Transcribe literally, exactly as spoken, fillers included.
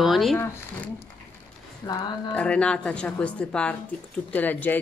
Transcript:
Lana, sì. Lana. Renata c'ha queste parti, tutte le.